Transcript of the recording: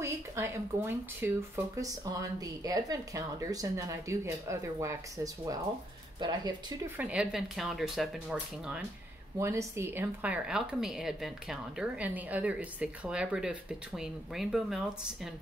Week I am going to focus on the advent calendars, and then I do have other wax as well. But I have two different advent calendars I've been working on. One is the Empire Alchemy Advent Calendar, and the other is the collaborative between Rainbow Melts and